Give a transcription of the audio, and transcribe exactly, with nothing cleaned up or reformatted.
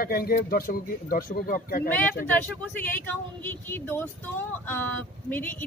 कहेंगे दर्शकों की दर्शकों को आप क्या कहना मैं अपने चाहेंगे? दर्शकों से यही कहूंगी कि दोस्तों, आ, मेरी।